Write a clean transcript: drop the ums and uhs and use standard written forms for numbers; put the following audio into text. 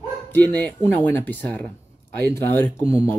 Tiene una buena pizarra. Hay entrenadores como